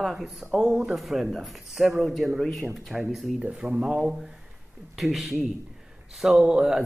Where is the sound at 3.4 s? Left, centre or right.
Right; by 6.4 s centre.